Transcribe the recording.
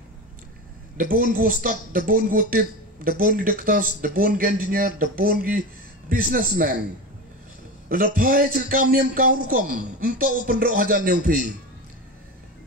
Da boon kiwa stad, da boon kiwa tip, da boon ki doctors, da boon ki engineer, da boon ki businessman. Lada phai cha ka kam niam kam rukom, ymtoh u pynroh hajan yong phi.